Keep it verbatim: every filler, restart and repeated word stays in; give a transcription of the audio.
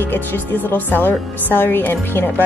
It's just these little celery, celery and peanut butter.